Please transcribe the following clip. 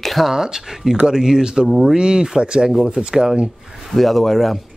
Can't. You've got to use the reflex angle if it's going the other way around.